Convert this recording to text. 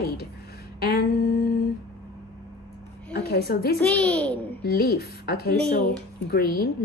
And okay, so this green. Is leaf. Okay, so green.